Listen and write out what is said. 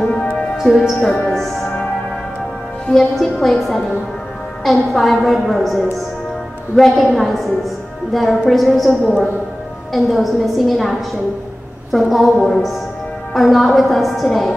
To its purpose. The empty plate setting and five red roses recognizes that our prisoners of war and those missing in action from all wars are not with us today.